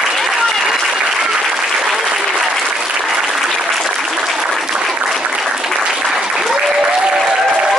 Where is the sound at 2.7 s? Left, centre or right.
Centre.